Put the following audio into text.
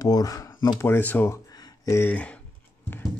por eso